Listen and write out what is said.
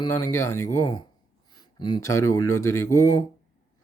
끝나는 게 아니고 자료 올려드리고.